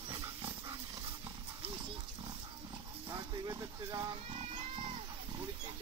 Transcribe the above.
Tak, teď budete předán policii.